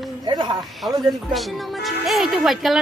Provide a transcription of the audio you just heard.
এইটো হালধীয়া। এই সেইটো হোৱাইট কালাৰ।